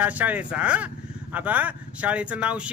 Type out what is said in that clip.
शाळेचा, हा? आता शाळेचं नाव.